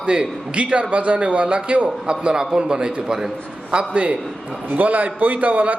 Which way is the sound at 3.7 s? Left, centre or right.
Right.